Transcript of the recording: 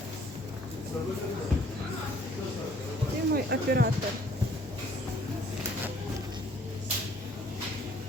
Где мой оператор?